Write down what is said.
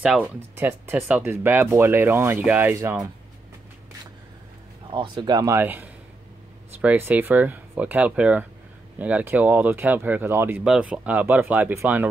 Test out this bad boy later on, you guys. I also got my spray safer for caterpillar. I gotta kill all those caterpillar because all these butterfly be flying.